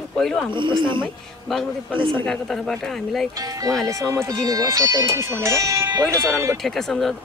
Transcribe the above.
पहिलो हाम्रो प्रस्तावमै बागमती प्रदेश सरकारको तर्फबाट हामीलाई उहाँहरूले सहमति दिनुभयो 70-30 भनेर। पहिलो चरणको ठेक्का सम्झौता।